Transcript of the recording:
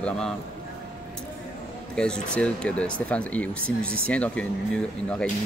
Vraiment très utile que de Stéphane est aussi musicien, donc il a une oreille.